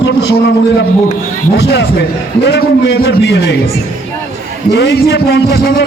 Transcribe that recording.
ছোট সোনামণিরা বসে আছে, এরকম মেয়েদের বিয়ে হয়ে গেছে। এই যে 50,000।